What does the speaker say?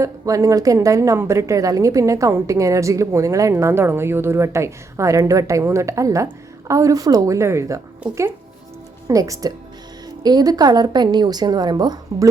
നിങ്ങൾക്ക് എന്തായാലും നമ്പർ ഇട്ട് എഴുതാം, അല്ലെങ്കിൽ പിന്നെ കൗണ്ടിങ് എനർജിയിൽ പോകും, നിങ്ങൾ എണ്ണാൻ തുടങ്ങും, അയ്യോ ഇതൊരു വട്ടായി, ആ രണ്ട് വട്ടായി, മൂന്ന് വട്ടം അല്ല, ആ ഒരു ഫ്ലോയിൽ എഴുതുക. ഓക്കെ, നെക്സ്റ്റ് ഏത് colour pen use ചെയ്യുമെന്ന് പറയുമ്പോൾ ബ്ലൂ.